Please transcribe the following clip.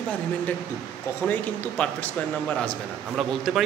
বা রিমাইন্ডার 2, কখনোই কিন্তু perfect square number আসবে না। আমরা বলতে পারি।